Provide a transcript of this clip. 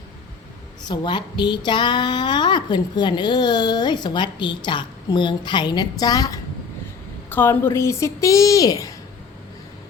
สวัสดีจ้า เพื่อนๆเอ้ย สวัสดีจากเมืองไทยนะจ๊ะ คอนบุรีซิตี้